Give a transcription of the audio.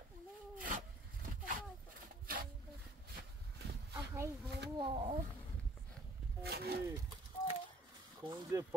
آخه بابا. کنج.